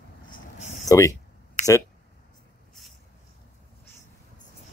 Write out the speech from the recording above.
Kobe, sit.